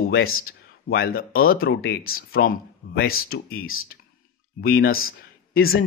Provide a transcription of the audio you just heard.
West, while the Earth rotates from west to east. Venus isn't